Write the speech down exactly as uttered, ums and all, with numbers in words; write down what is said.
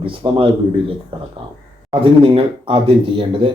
വിശദമായ വീഡിയോയിലേക്ക് കടക്കാം. അതിന് നിങ്ങൾ ആദ്യം ചെയ്യേണ്ടത്.